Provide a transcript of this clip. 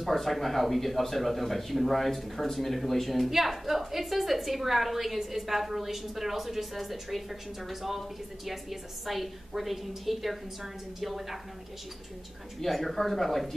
Part's talking about how we get upset about them about human rights and currency manipulation. Yeah, well, it says that saber rattling is bad for relations, but it also just says that trade frictions are resolved because the DSB is a site where they can take their concerns and deal with economic issues between the two countries. Yeah, your card's about like